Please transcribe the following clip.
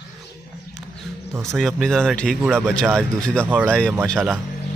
दोस्तों ये अपनी तरह से ठीक उड़ा बच्चा, आज दूसरी दफ़ा उड़ा है ये माशाल्लाह।